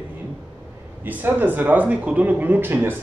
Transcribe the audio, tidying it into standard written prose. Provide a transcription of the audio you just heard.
In. I sada, za razliku od onog mučenja sa